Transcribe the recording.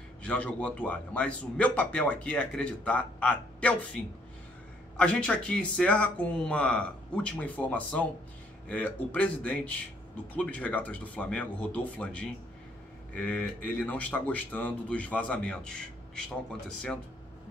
Já jogou a toalha. Mas o meu papel aqui é acreditar até o fim. A gente aqui encerra com uma última informação. O presidente do Clube de Regatas do Flamengo, Rodolfo Landim, ele não está gostando dos vazamentos que estão acontecendo.